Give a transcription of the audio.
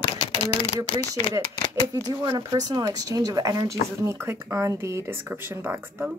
I really do appreciate it. If you do want a personal exchange of energies with me, click on the description box below.